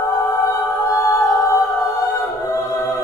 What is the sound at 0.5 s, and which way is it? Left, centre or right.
A capella, left.